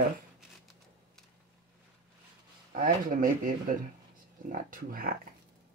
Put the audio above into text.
I actually may be able to, it's not too hot.